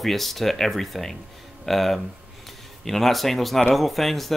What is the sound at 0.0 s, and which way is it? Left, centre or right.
Speech, centre.